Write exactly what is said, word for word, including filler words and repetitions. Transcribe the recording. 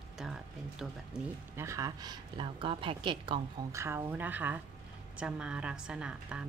ก็เป็นตัวแบบนี้นะคะ แล้วก็แพ็กเกจกล่องของเขานะคะ จะมาลักษณะตาม